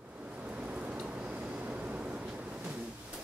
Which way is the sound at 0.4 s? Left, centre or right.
Centre.